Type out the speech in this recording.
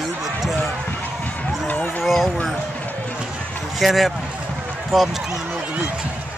But overall, we can't have problems coming in the middle of the week.